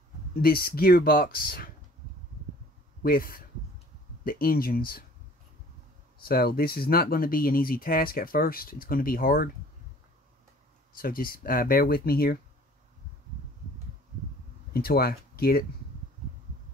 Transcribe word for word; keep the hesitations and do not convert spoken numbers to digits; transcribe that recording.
This gearbox with the engines. So this is not gonna be an easy task at first. It's gonna be hard. So just, uh, bear with me here until I get it.